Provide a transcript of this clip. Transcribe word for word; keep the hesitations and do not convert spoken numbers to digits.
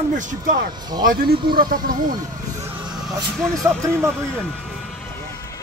Me shqiptar, hajdeni burra ta provoni. Ta shikoni sa trima do jeni.